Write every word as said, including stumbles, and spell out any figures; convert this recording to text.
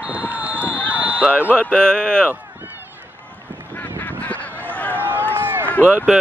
Like, what the hell? What the